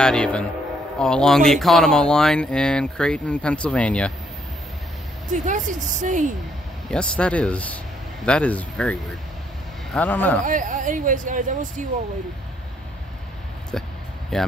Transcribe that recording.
That even. Along the Econoline line in Creighton, Pennsylvania. Dude, that's insane. Yes, that is. That is very weird. I don't know. Anyways, guys, I will see you all later. Yeah.